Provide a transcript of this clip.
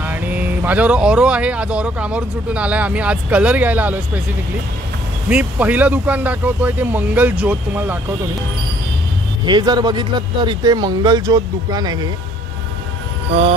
आणि माझ्यावर ऑरो आहे. आज ऑरो कामावरून सुटून आला आहे. आम्ही आज कलर घ्यायला आलो स्पेसिफिकली. मी पहिलं दुकान दाखवतोय ते मंगल ज्योत, तुम्हाला दाखवतो मी. हे जर बघितलं तर इथे मंगल ज्योत दुकान आहे.